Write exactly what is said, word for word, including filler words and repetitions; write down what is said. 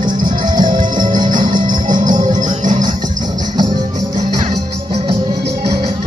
(no speech)